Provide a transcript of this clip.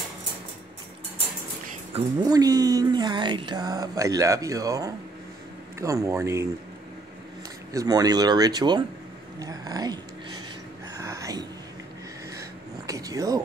Good morning. Hi, love. I love you. Good morning. This morning, little ritual. Hi. Hi. Look at you.